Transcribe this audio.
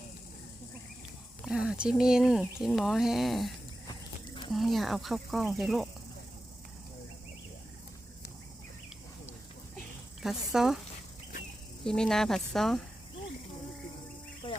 จิมินจินหมอแฮ อย่าเอาเข้ากล้องสิลูก 봤어? 지민아 봤어?